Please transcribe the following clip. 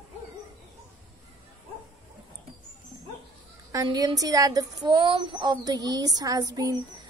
And you can see that the form of the yeast has been